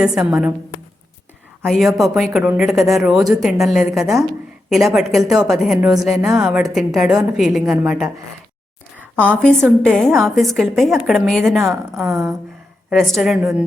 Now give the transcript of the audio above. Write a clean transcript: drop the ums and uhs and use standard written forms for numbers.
చేసాం మనం. అయ్యో పాపం ఇక్కడ ఉండడు కదా, రోజు తినడం లేదు కదా, ఇలా పట్టుకెళ్తే ఓ 15 రోజులైనా వాడు తింటాడు అన్న ఫీలింగ్ అనమాట. ఆఫీస్ ఉంటే ఆఫీస్కి వెళ్ళిపోయి అక్కడ మీదన రెస్టారెంట్ ఉంది.